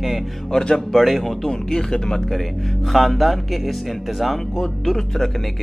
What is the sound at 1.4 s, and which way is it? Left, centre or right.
Speech, centre.